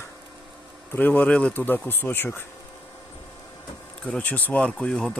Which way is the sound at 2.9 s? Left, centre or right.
Left.